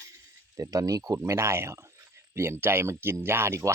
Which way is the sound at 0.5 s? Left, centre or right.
Right.